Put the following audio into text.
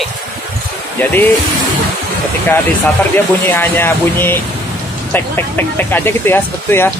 Jadi ketika di starter dia bunyi hanya bunyi tek tek tek tek aja gitu ya, seperti itu ya.